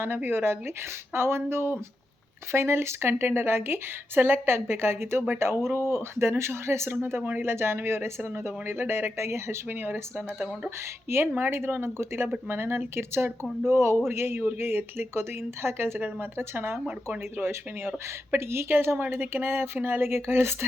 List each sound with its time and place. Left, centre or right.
0.0 s speech: right
7.0 s speech: right
9.6 s speech: right
11.3 s speech: right